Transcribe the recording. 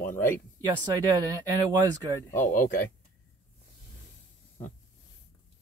One, right? Yes, I did, and it was good. Oh, okay.